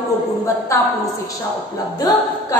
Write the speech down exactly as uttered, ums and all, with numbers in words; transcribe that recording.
को गुणवत्तापूर्ण शिक्षा उपलब्ध।